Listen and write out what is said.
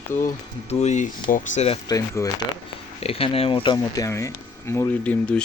তো দুই বক্সের একটা ইনকিউবেটর, এখানে মোটামুটি আমি মুরগির ডিম 200।